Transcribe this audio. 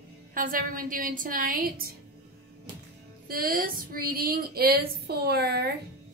How's everyone doing tonight? This reading is for